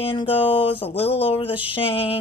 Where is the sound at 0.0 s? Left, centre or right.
Left.